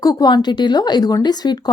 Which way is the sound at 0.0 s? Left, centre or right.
Left.